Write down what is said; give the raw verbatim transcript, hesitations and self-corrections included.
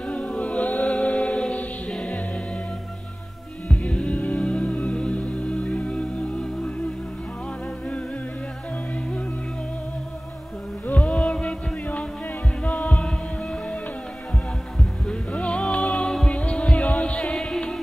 Worship you. Hallelujah. Glory to your name, Lord. Glory to your name.